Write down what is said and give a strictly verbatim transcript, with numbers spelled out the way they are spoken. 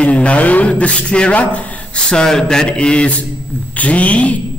Below the sclera, so that is G.